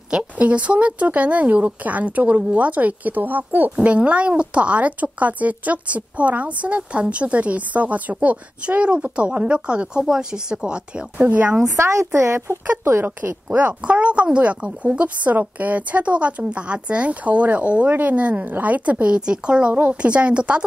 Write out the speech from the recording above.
이게 소매 쪽에는 이렇게 안쪽으로 모아져 있기도 하고 넥라인부터 아래쪽까지 쭉 지퍼랑 스냅 단추들이 있어가지고 추위로부터 완벽하게 커버할 수 있을 것 같아요. 여기 양 사이드에 포켓도 이렇게 있고요. 컬러감도 약간 고급스럽게 채도가 좀 낮은 겨울에 어울리는 라이트 베이지 컬러로 디자인도 따뜻.